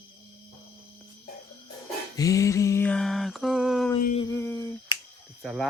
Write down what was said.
तेरी आंखों में. चला.